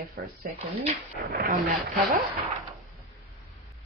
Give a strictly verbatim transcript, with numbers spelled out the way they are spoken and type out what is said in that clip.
For a second on that cover.